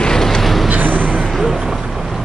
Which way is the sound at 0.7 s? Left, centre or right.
Right.